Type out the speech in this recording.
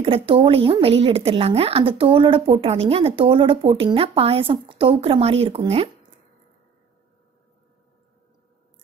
இருக்கிற தோலையும் வெளியில் எடுத்துடலாங்க. அந்த தோலோட போட்டுறாதீங்க. அந்த தோலோட போட்டிங்கன்னா பாயாசம் துவக்கிற மாதிரி இருக்குங்க.